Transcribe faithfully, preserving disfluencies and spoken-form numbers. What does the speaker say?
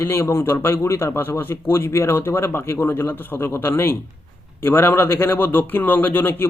এবং জলপাইগুড়ি, তার পাশাপাশি কোচবিহারে হতে পারে। বাকি কোনো জেলাতে সতর্কতা নেই। এবারে আমরা দেখে নেব দক্ষিণবঙ্গের জন্য কি।